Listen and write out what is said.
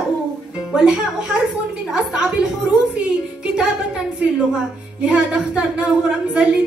والحاء حرف من أصعب الحروف كتابة في اللغة، لهذا اخترناه رمزا.